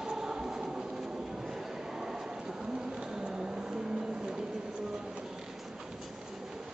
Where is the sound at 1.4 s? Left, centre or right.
Centre.